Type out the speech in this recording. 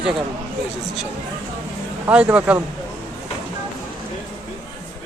Ama. Vereceğiz inşallah. Haydi bakalım.